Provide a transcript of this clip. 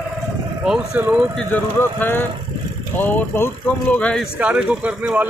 बहुत से लोगों की ज़रूरत है और बहुत कम लोग हैं इस कार्य को करने वाले।